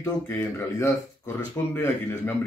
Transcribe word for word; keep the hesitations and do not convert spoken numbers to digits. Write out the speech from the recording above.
Que en realidad corresponde a quienes me han